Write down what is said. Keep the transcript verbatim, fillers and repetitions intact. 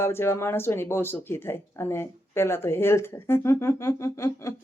જેવા માણસ હોય ને એ બહુ સુખી થાય. અને પહેલાં તો હેલ્થ.